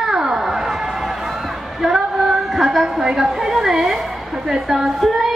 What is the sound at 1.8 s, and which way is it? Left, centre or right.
Female singing, centre.